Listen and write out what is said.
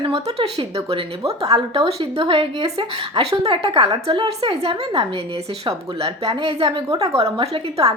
মতোটা সিদ্ধ করে নেব। তো আলুটাও সিদ্ধ হয়ে গিয়েছে আর সুন্দর একটা কালার চলে আসছে। এই যে আমি নামিয়ে নিয়েছি সবগুলো। আর প্যানে এই যে আমি গোটা গরম মশলা কিন্তু।